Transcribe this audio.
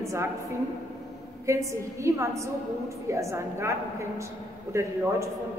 Sagt Finn, kennt sich niemand so gut, wie er seinen Garten kennt oder die Leute von